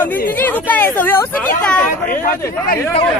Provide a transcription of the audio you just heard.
민주주의 국가에서 왜 없습니까?